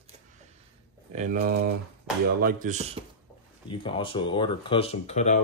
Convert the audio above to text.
And yeah, I like this. You can also order custom cutout.